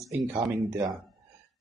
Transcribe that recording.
Incoming the.